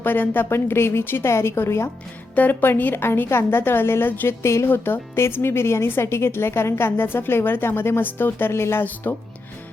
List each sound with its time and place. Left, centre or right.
0.0 s a woman's voice: left
2.3 s a woman's voice: left